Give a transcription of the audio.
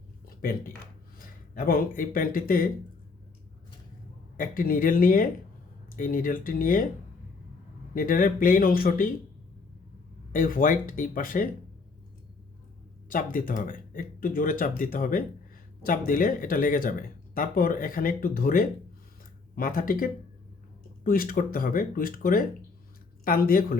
প্যান্টটি। এবং এই প্যান্টটিতে একটি নিডেল নিয়ে, এই নিডেলটি নিয়ে নিডেলের প্লেন অংশটি এই হোয়াইট এই পাশে চাপ দিতে হবে, একটু জোরে চাপ দিতে হবে। চাপ দিলে এটা লেগে যাবে। তারপর এখানে একটু ধরে মাথাটিকে টুইস্ট করতে হবে, টুইস্ট করে টান দিয়ে খুলে।